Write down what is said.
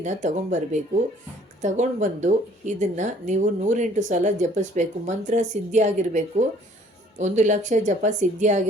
ತಗೊಂಬರಬೇಕು. ತಗೊಂಡು ಬಂದು ಇದನ್ನು ನೀವು 108 ಸಲ ಜಪಿಸ್ಬೇಕು. ಮಂತ್ರ ಸಿದ್ಧಿಯಾಗಿರಬೇಕು. 1 ಲಕ್ಷ ಜಪ ಸಿದ್ಧಿಯಾಗಿ.